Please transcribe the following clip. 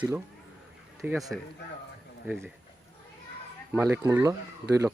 ছিল, ঠিক আছে। এই যে মালিক মূল্য 2 লক্ষ।